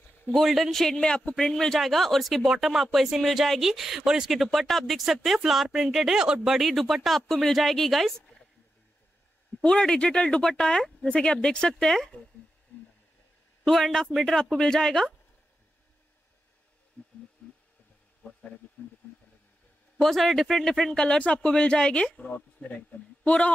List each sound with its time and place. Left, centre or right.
0.3 s speech: centre
9.6 s speech: centre
12.7 s a sound: left
13.7 s speech: centre
17.4 s a sound: centre
20.0 s speech: centre
22.1 s speech: left